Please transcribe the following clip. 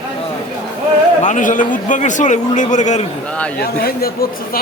মানুষ হলে উদ্বাগের সরে উল্টে পরে গাড়ির উপর।